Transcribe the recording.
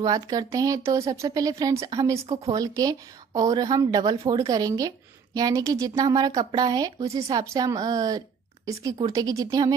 शुरुआत करते हैं। तो सबसे पहले फ्रेंड्स हम इसको खोल के और हम डबल फोल्ड करेंगे, यानी कि जितना हमारा कपड़ा है उस हिसाब से हम इसकी कुर्ते की जितनी हमें।